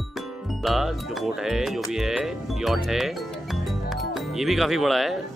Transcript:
जो बोट है, जो भी है, यॉट है, ये भी काफ़ी बड़ा है।